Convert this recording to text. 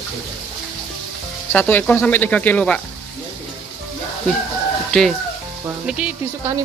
Satu ekor sampai 3 kilo, Pak. Wih, gede. Niki disukani.